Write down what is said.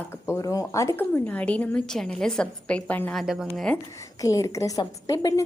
பார்க்க போகிறோம். அதுக்கு முன்னாடி நம்ம சேனலை சப்ஸ்கிரைப் பண்ணாதவங்க கீழே இருக்கிற சப்ஸ்கிரைப் பட்டனை